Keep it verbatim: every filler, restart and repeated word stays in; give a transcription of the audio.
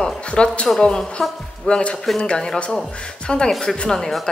브라처럼 확 모양이 잡혀있는 게 아니라서 상당히 불편하네요. 약간.